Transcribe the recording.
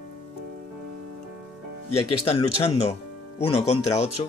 Y aquí están luchando uno contra otro.